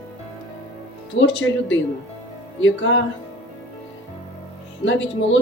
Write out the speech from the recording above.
Творча людина, яка навіть молодша.